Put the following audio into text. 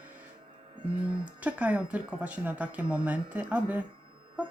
Czekają tylko właśnie na takie momenty, aby po